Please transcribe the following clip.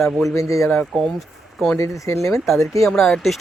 বলবেন যে যারা কম কোয়ান্টিটির সেল নেবেন তাদেরকেই আমরা আয়ার টেস্ট।